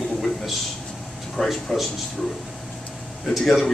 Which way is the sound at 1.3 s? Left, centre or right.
Centre.